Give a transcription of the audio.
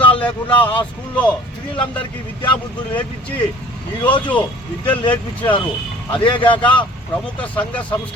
లేకుండా ఆ స్కూల్లో స్త్రీలందరికీ విద్యాబుద్ధులు నేర్పించి ఈరోజు విద్యలు నేర్పించినారు. అదేగాక ప్రముఖ సంఘ.